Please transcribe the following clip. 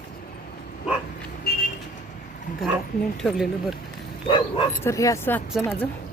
घरात नेऊन ठेवलेलं बरं. तर हे असं आजचं माझं.